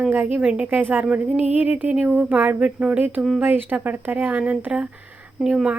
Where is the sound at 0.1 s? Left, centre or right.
Right.